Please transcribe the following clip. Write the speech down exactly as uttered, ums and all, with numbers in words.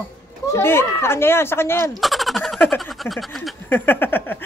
Hindi, sa kanya yan, sa kanya yan.